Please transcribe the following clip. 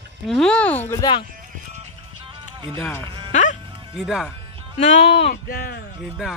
Gedang. Gida. Hah? Gida. No. Gida.